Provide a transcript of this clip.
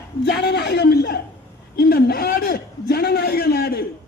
ஜனநாயகம் இல்ல. இந்த நாடு ஜனநாயக நாடு.